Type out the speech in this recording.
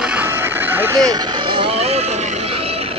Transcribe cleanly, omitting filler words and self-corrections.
Mikey.